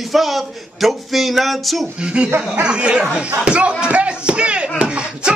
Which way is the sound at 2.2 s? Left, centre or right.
Right.